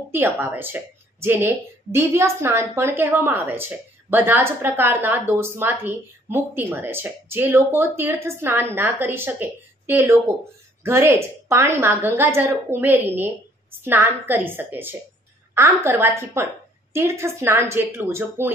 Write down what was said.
મુક્તિ અપાવે છે, જેને દિવ્ય સ્નાન પણ કહેવામાં આવે છે. બધા જ પ્રકારના દોષમાંથી મુક્તિ મળે છે. જે લોકો તીર્થ સ્નાન ના કરી શકે તે લોકો ઘરે જ પાણીમાં ગંગાજળ ઉમેરીને સ્નાન કરી શકે છે. આમ કરવાથી પણ તીર્થ સ્નાન જેટલું જ પુણ્ય.